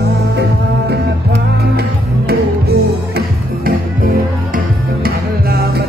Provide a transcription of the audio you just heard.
Ang laban.